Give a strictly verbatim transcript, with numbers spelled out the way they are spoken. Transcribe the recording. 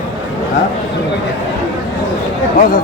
হ্যাঁ।